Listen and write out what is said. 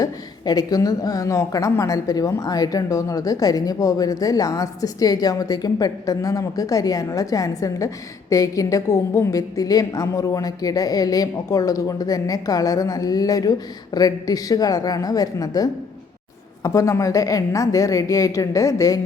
ഇടയ്ക്കൊന്ന് നോക്കണം മണൽ പരുവം ആയിട്ടുണ്ടോ എന്നുള്ളത്. കരിഞ്ഞു പോകരുത്. ലാസ്റ്റ് സ്റ്റേജ് ആകുമ്പോഴത്തേക്കും പെട്ടെന്ന് നമുക്ക് കരിയാനുള്ള ചാൻസ് ഉണ്ട്. തേക്കിന്റെ കൂമ്പും വെത്തിലയും ആ മുറിവുണക്കിയുടെ ഇലയും ഒക്കെ ഉള്ളത് കൊണ്ട് തന്നെ കളറ് നല്ലൊരു റെഡിഷ് കളറാണ് വരുന്നത്. അപ്പോൾ നമ്മളുടെ എണ്ണ ദേ റെഡി ആയിട്ടുണ്ട്. ദേ.